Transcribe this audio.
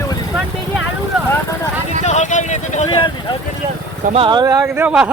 પણ બીજી આલુ લો. તમે હવે આ દે.